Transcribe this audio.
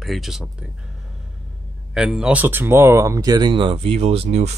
Page or something. And also tomorrow I'm getting Vivo's new